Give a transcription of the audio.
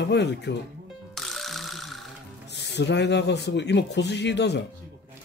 やばいぞ今日。スライダーがすごい。今腰引いたじゃん。